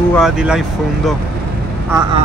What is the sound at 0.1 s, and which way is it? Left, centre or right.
Speech, centre.